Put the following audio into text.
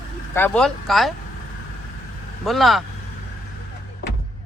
काय बोल, काय बोल ना.